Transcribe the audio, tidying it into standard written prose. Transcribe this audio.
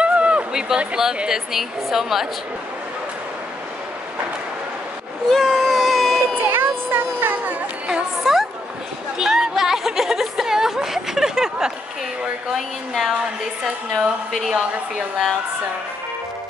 We both love Disney so much. Yay! It's Elsa! Elsa? Do you want to build a snowman? Okay, we're going in now and they said no videography allowed, so.